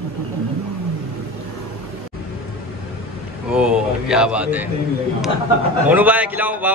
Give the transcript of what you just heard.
ओ क्या बात है मोनू भाई, खिलाओ।